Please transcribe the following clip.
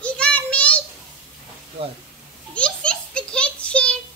You got me? What? This is the kitchen.